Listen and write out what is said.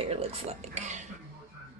Hair looks like.